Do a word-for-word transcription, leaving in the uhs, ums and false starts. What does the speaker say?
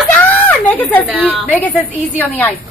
Ah, Megan says, e- Megan says easy on the ice.